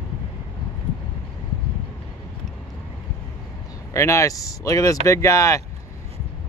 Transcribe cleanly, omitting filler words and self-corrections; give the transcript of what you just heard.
Very nice. Look at this big guy.